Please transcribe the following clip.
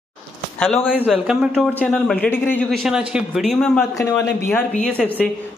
Hello guys, welcome back to our channel multi degree education. आज के video में हम बात करने वाले हैं बिहार बीएसएफ से।